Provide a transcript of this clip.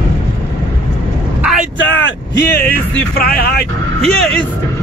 Alter, hier ist die Freiheit. Hier ist.